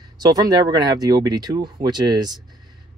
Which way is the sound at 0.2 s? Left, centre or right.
Centre.